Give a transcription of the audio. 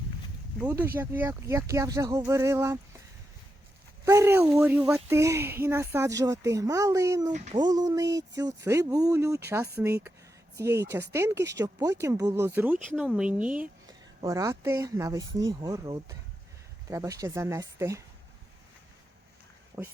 Буду, як я вже говорила, переорювати і насаджувати малину, полуницю, цибулю, часник цієї частинки, щоб потім було зручно мені орати навесні город. Треба ще занести ось.